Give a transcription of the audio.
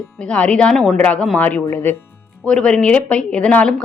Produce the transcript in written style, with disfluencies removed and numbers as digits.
மிக அரிதான ஒன்றாக மாறியுள்ளது. ஒருவரின் இறப்பை எதனாலும்.